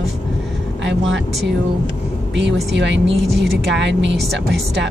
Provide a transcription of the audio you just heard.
I want to be with you. I need you to guide me step by step.